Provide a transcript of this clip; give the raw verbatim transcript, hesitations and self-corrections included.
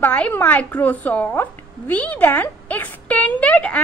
By Microsoft, we then extended.